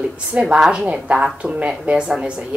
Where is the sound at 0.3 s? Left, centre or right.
Centre.